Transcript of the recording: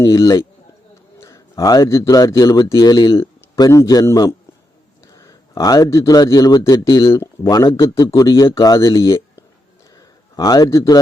இல்லை. 1977இல் பெண் ஜென்மம். 1978இல் வணக்கத்துக்குரிய காதலியே.